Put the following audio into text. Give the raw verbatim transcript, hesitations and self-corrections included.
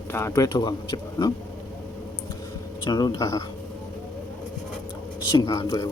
ဒါအတွဲထုတ်ရမှာဖြစ်ပါတယ်နော်ကျွန်တော်တို့ဒါရှစ် ငါးအတွဲ။